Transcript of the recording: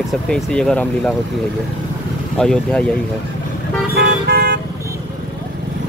देख सकते हैं इसी जगह रामलीला होती है। ये अयोध्या यही है।